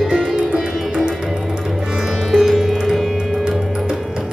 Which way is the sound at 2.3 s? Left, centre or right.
Centre.